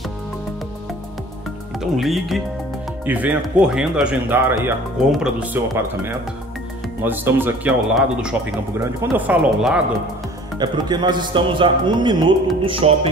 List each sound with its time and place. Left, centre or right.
1.8 s speech: centre
10.6 s a man's voice: centre